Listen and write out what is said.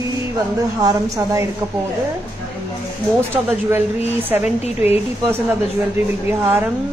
வந்து ஹாரம்ஸாக தான் இருக்க போகுது. Most of the jewellery, 70 to 80% of the jewellery will be haram.